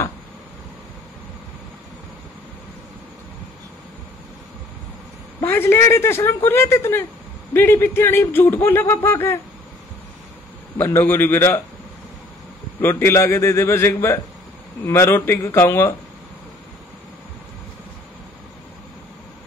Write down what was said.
भाज ले आड़े तै, शर्म कोनी आती तन्ने? बीड़ी पीती आनी झूठ बोले बाबा के। मन्ने कोनी बेरा, रोटी ला के दे दे बस एक बार, मैं रोटी खाऊंगा।